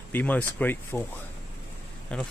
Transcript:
Be most grateful. And of